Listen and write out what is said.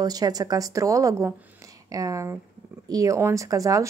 Получается, к астрологу, и он сказал,